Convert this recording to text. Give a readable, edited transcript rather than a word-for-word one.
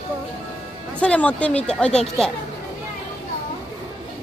それ持ってみて、おいで来て。